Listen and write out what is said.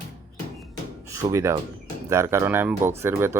সুবিধা হবে, যার কারণে আমি বক্সের ভেতর।